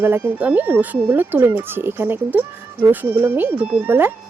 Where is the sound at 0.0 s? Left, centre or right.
Right.